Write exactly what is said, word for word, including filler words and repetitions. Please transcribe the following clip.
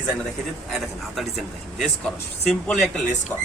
Design দেখে দিন। এই দেখেন হাতা ডিজাইন দেখেন, লেস করা, সিম্পলি একটা লেস করা।